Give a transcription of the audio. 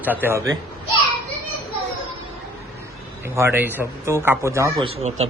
চাতে হবে ঘরে, এইসব তো কাপড় জামা পরিষ্কার করতে হবে।